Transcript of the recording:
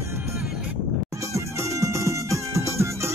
(no speech)